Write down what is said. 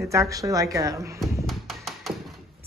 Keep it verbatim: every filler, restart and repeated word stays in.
It's actually like a